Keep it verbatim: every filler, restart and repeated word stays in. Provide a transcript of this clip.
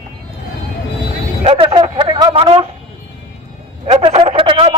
এদেশের খেটে খাওয়া মানুষ, এদেশের খেটে খাওয়া।